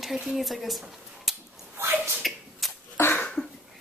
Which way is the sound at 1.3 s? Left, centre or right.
Centre.